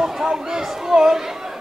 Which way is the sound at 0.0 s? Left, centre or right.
Centre.